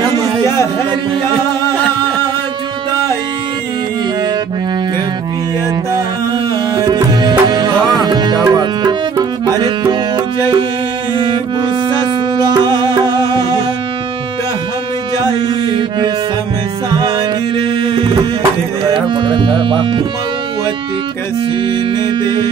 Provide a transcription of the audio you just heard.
जहरिया जुदाई के पियतानी। वाह, क्या बात है। अरे तू जईबू ससुराल त हम जाइब शमशान रे। ठीक है यार, पकड़े है, वाह। मौत कसीन दे।